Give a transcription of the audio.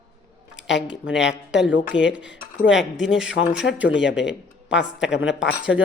মানে একটা লোকের পুরো একদিনের সংসার চলে যাবে 5 টাকা, মানে 5-6 জন।